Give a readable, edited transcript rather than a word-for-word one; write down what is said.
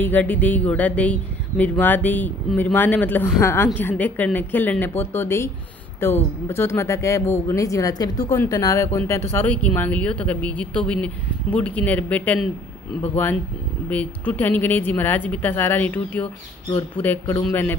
गाड़ी दे, घोड़ा दे, मेरी माँ दे, मेरी माँ ने मतलब आंखें देख करने खेलने पोतो दे। तो चौथ माता कहे, वो गणेश जी महाराज कहे तू कौन तना आवे कौन तैं तो सारो ही की मांग लियो। तो कभी जितो भी बुढ़ की ने बेटन भगवान बे टूटिया नहीं गणेश जी महाराज बीता सारा नहीं टूटियो और पूरे कड़ुम्बे ने।